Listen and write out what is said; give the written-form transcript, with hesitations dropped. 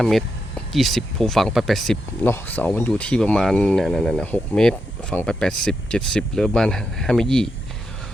เมตร 20ผมฝังไป 80เนาะเสามันอยู่ที่ประมาณเนี่ย6เมตร ฝังไป 80 70เหลือประมาณ5เมตร20